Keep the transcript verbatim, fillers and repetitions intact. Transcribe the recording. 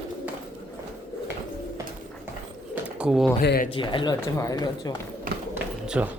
કૂવો હે હજી. હાલો છો, હાલો છો, જો.